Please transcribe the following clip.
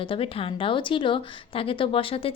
তবে ঠান্ডাও ছিল, তাকে তো বসাতে।